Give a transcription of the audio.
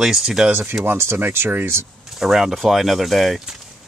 Least he does if he wants to make sure he's around to fly another day.